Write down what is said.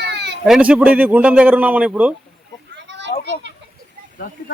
Friends, ఇప్పుడు ఇది గుండం దగ్గర ఉన్నాం మనం ఇప్పుడు.